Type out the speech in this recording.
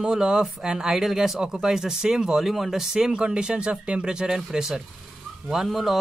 Mole of an ideal gas occupies the same volume under same conditions of temperature and pressure. 1 mole.